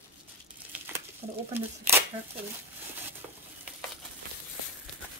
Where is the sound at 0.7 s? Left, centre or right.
Centre.